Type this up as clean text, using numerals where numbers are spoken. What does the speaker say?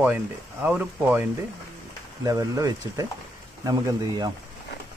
ആ ഒരു പോയിന്റ് ലെവലിൽ വെച്ചിട്ട് നമുക്ക് എന്ത് ചെയ്യാം?